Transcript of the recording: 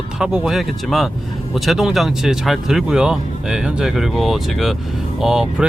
타보고 해야겠지만 뭐 제동장치 잘 들고요. 예, 현재 그리고 지금.